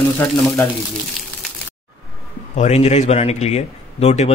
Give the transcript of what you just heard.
अनुसार नमक डाल दीजिए। ऑरेंज राइस बनाने के लिए 2 टेबल।